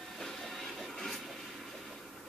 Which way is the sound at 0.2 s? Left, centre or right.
Centre.